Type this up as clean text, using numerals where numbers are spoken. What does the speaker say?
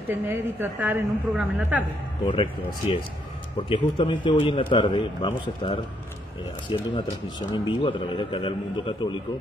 Tener y tratar en un programa en la tarde. Correcto, así es. Porque justamente hoy en la tarde vamos a estar haciendo una transmisión en vivo a través del canal Mundo Católico.